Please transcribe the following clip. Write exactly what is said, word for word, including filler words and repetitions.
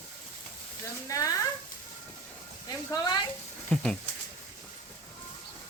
જમના, એમ ખવાય?